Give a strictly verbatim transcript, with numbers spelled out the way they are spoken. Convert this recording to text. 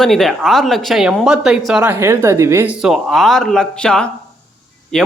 ಇದೆ. ಆರು ಲಕ್ಷ ಎಂಬತ್ತೈದು ಸಾವಿರ ಹೇಳ್ತಾ ಇದ್ದೀವಿ. ಸೊ ಆರು ಲಕ್ಷ.